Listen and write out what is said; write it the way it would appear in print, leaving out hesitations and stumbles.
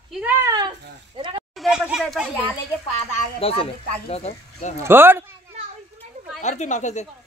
কি গো? দাও চলে দাও দাও। আর তুই মাথায় দে।